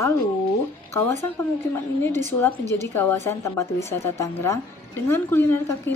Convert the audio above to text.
Lalu, kawasan pemukiman ini disulap menjadi kawasan tempat wisata Tangerang dengan kuliner kaki.